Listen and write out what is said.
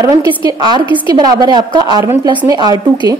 R किसके बराबर है आपका R1 plus में R2 के।